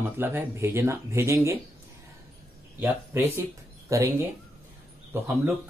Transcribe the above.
मतलब है भेजना, भेजेंगे या प्रेषित करेंगे। तो हम लोग।